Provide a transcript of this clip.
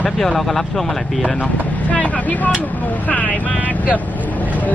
แป๊บเดียวเราก็รับช่วงมาหลายปีแล้วเนาะ ใช่ค่ะพี่พ่อหนูขายมาเกือบ